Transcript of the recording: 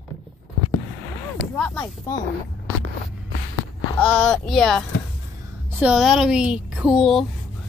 I drop my phone. Yeah. So that'll be cool.